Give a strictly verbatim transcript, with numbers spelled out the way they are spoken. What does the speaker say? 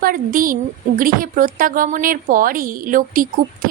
দিন গৃহে প্রত্যাগমনের পরই লোকটি কূপ।